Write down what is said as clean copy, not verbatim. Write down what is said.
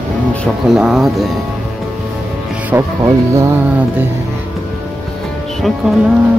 Schokolade. Schokolade. Schokolade.